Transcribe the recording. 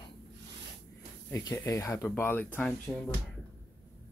AKA hyperbolic time chamber.